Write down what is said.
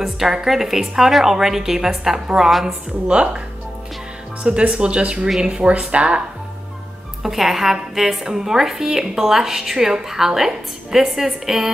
Was darker, the face powder already gave us that bronzed look. So this will just reinforce that. Okay, I have this Morphe Blushtrio palette. This is in